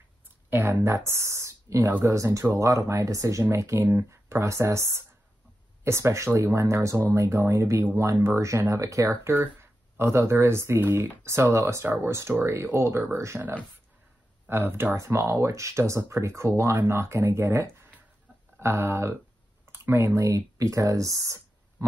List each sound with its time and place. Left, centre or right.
0.5 s speech: right
9.3 s speech: right
14.5 s speech: right
15.0 s speech: right